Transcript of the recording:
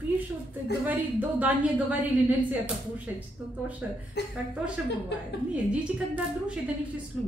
Пишут, говорит, да, не говорили, нельзя это кушать. То тоже, так тоже бывает. Нет, дети, когда дружат, они все.